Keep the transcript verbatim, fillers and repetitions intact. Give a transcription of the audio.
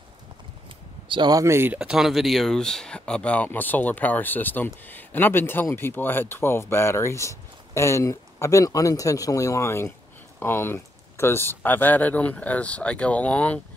So I've made a ton of videos about my solar power system, and I've been telling people I had twelve batteries, and I've been unintentionally lying, um, 'cause I've added them as I go along.